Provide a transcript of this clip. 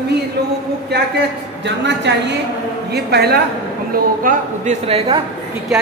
लोगों को क्या क्या जानना चाहिए, ये पहला हम लोगों का उद्देश्य रहेगा कि क्या।